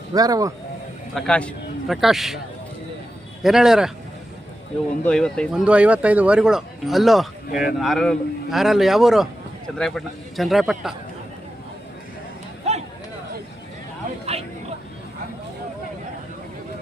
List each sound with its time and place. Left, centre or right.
0.1 s speech: centre
1.1 s speech: centre
3.4 s speech: centre
5.0 s speech: centre
12.7 s a sound: right